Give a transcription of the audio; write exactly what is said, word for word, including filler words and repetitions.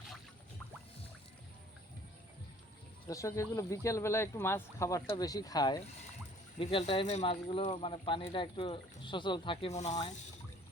দর্শক, এগুলো বিকেলবেলা একটু মাছ খাবারটা বেশি খায়। বিকেল টাইমে মাছগুলো মানে পানিটা একটু সচল থাকে মনে হয়।